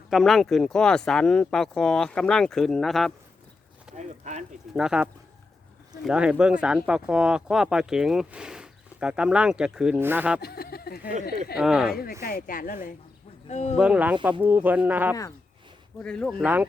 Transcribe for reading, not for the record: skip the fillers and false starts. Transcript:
กำลังขึ้นข้อสันปลาคอกำลังขึ้นนะครับ นะครับ เดี๋ยวให้เบิ้งสันปลาคอข้อปลาเข็ง กับกำลังจะขึ้นนะครับ ไปใกล้อาจารย์แล้วเลย เบื้องหลังปลาบูเพิ่นนะครับ บ่ได้ลง หลัง